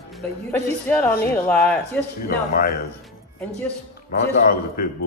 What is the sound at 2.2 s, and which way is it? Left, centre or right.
Speech, left.